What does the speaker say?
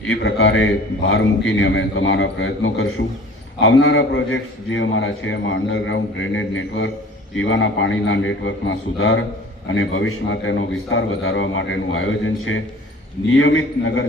એ પ્રકારે ભાર મૂકીને અમે તમારા પ્રયત્નો કરશું. આવનારા પ્રોજેક્ટ્સ જે અમારા છે એમાં underground drainage network, પીવાના પાણીના નેટવર્કમાં સુધાર અને ભવિષ્યમાં તેનો વિસ્તાર વધારવા માટેનું આયોજન છે. નિયમિત નગર.